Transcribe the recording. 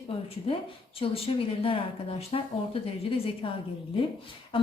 Ölçüde çalışabilirler arkadaşlar. Orta derecede zeka geriliği. Ama